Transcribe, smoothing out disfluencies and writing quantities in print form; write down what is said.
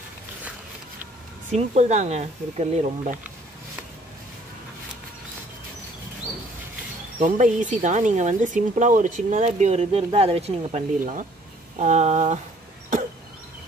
Simple தாங்க, இருக்கிறதுலே ரொம்ப ரொம்ப ஈஸி தான். நீங்கள் வந்து சிம்பிளாக ஒரு சின்னதாக இப்படி ஒரு இது இருந்தால் அதை வச்சு நீங்கள் பண்ணிடலாம்.